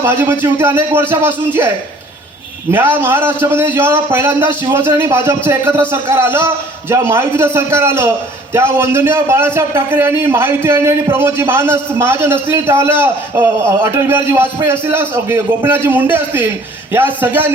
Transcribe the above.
भाजपची होती, अनेक वर्षापासूनची आहे. या महाराष्ट्रामध्ये जेव्हा पहिल्यांदा शिवसेना आणि भाजपचं एकत्र सरकार आलं, जेव्हा महायुतीचं सरकार आलं, त्या वंदनीय बाळासाहेब ठाकरे यांनी महायुती यांनी आणि प्रमोदजी महाजन असतील, त्याला अटल बिहारीजी वाजपेयी असतील, गोपीनाथजी मुंडे असतील, या सगळ्या.